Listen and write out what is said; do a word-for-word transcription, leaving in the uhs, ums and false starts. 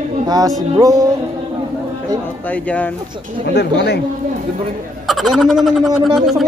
Ah, si bro. Shout out tayo dyan. Good morning. Good morning. Yan naman naman yung mga ano natin sa